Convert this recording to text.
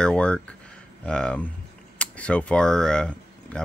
Work. So far, I've